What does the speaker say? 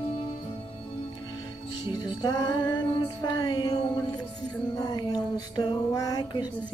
She's a diamond fire when it's the night on a snow white Christmas.